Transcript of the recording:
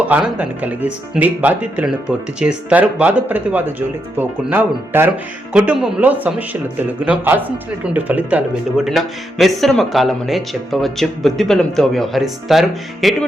ఆనందాన్ని కలిగిస్తుంది. బాధ్యతలను పూర్తి చేస్తారు. వాద ప్రతివాద జోలికి పోకుండా ఉంటారు. కుటుంబంలో సమస్యలు తొలగున. ఆశించినటువంటి ఫలితాలు వెలువడిన మిశ్రమ కాలమనే చెప్పవచ్చు. బుద్ధిబలంతో వ్యవహరిస్తారు. ఎటువంటి